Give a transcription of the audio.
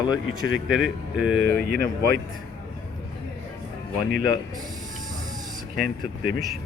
İçecekleri yine white vanilla scented demiş.